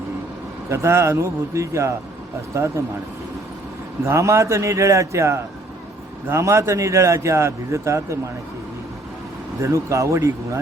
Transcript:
कथा अनुभूतीच्या असतात माणसे. घामात निढळाच्या भिजतात माणसे, जणू कावडी गुणा.